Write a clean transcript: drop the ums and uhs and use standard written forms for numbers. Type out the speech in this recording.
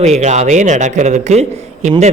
நடக்கிறதுக்கு இந்த